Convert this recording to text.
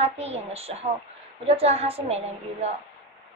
第一眼的时候，我就知道她是美人鱼了。